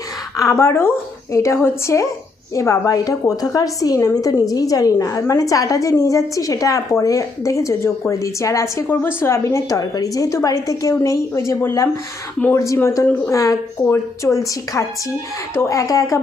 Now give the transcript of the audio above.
আবারও এটা হচ্ছে, এ বাবা এটা কোথাকার সিন আমি তো নিজেই জানি না। মানে চাটা যে নিয়ে যাচ্ছি সেটা পরে দেখেছো যোগ করে দিচ্ছি। আর আজকে করবো সয়াবিনের তরকারি, যেহেতু বাড়িতে কেউ নেই, ওই যে বললাম মর্জি মতন চলছি খাচ্ছি, তো একা একা।